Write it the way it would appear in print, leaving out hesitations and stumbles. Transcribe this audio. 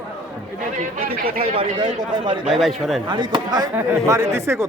দেখি কোথায় বাড়ি দেয়, কোথায় বাড়ি ভাই ভাই সরেন। হাঁড়ি কোথায় বাড়ি দিছে কোথায়।